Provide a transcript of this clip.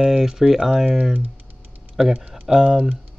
Hey, free iron. Okay.